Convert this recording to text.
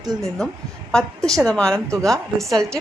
നിന്നും 10% തുക റിസൾട്ട്.